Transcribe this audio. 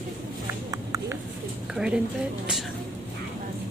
Garden bed.